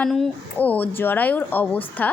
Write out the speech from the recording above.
ও জরায়ুর অবস্থা।